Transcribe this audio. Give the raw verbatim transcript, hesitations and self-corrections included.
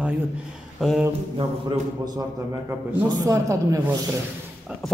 Aiud. Uh, Da, vă preocupă soarta mea ca persoană? Nu soarta dumneavoastră.